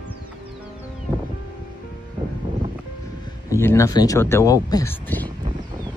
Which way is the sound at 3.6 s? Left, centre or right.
Centre.